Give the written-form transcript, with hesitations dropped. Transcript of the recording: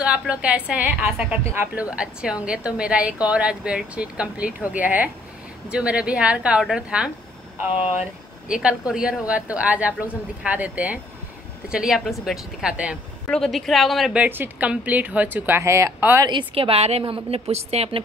तो आप लोग कैसे हैं? आशा करती हूँ आप लोग अच्छे होंगे। तो मेरा एक और आज बेडशीट कंप्लीट हो गया है, जो मेरा बिहार का ऑर्डर था, और ये कल कुरियर होगा, तो आज आप लोग से हम दिखा देते हैं। तो चलिए आप लोग से बेडशीट दिखाते हैं। आप लोग को दिख रहा होगा मेरा बेडशीट कंप्लीट हो चुका है, और इसके बारे में हम अपने पूछते हैं अपने।